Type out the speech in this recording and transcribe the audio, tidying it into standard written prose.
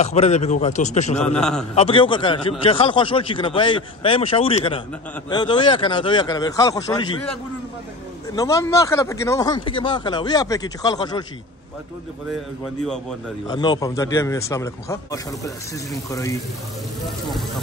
خبره ده پکې وکړه، تو special خبره اب پکې وکړه کنه چې خلک خوشحال شي کنه، پای مشهور کنه، دا ویا کنه، دا ویا کنه، خلک خوشحال شي. نو ما خلا پکې، نو ما پکې ما خلا ویا پکې چې خلک خوشحال شي. ټول دې خدای ژوندي او آباد لري. نو پم دا ډیر. السلام علیکم. ښه، ماشاءالله، seasoning کړی.